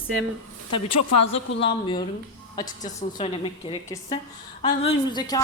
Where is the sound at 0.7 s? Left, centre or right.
Left.